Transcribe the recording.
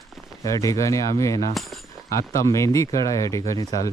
या ठिकाणी आम्ही आहे ना आत्ता मेहंदी कडा या ठिकाणी चाललो.